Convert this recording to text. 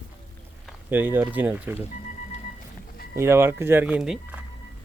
ఇది ఒరిజినల్ చూడు, ఇది వర్క్ జరిగింది.